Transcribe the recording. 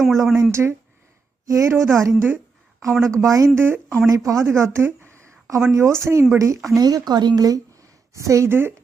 உள்ளவன் என்று ஏரோது அறிந்து அவனுக்கு பயந்து அவனை பாதுகாத்து அவன் யோசனையின்படி அநேக காரியங்களை செய்து.